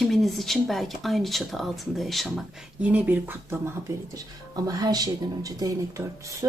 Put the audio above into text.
Kiminiz için belki aynı çatı altında yaşamak yine bir kutlama haberidir. Ama her şeyden önce değnek dörtlüsü.